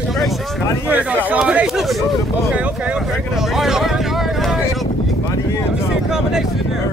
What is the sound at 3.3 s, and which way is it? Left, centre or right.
Vehicle, centre.